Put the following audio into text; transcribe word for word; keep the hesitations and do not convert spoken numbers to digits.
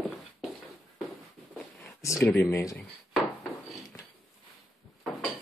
This is gonna be amazing.